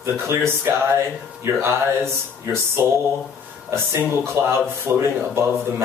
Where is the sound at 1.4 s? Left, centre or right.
Right.